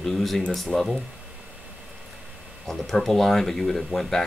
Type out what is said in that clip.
Losing this level on the purple line, but you would have went back.